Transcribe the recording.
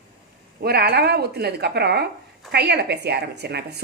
ஒரு அளவாக ஊற்றுனதுக்கப்புறம் கையால் பேச ஆரம்பிச்சிடலாம். இப்போ.